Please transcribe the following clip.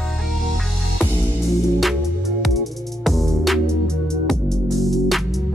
(no speech)